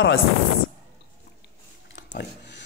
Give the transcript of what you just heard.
طيب.